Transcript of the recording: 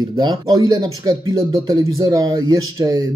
Birda. O ile na przykład pilot do telewizora jeszcze